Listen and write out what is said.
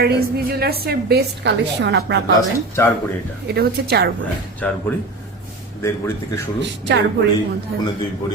Rizvi জুয়েলার্সের best collection আপনারা পাবেন। 4 ভরি এটা। এটা হচ্ছে 4 ভরি। হ্যাঁ, 4 ভরি, 1.5 ভরি থেকে শুরু। 4 ভরির মধ্যে। 1.75 ভরি।